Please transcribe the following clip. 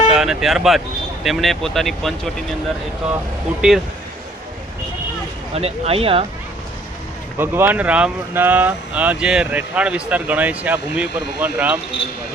હતા અને ત્યારબાદ તેમણે પોતાની પંચવટીની અંદર એક કુટીર અને અહીંયા ભગવાન રામના આ જે રહેઠાણ વિસ્તાર ગણાય છે, આ ભૂમિ ઉપર ભગવાન રામ.